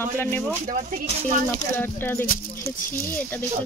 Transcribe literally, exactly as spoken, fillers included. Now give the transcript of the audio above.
Muffler নেব। এই মাফলারটা দেখেছি, এটা দেখে।